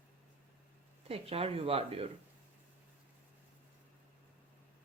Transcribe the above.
Tekrar yuvarlıyorum.